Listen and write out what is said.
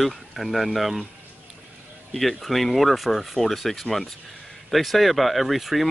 And then you get clean water for 4 to 6 months. They say about every 3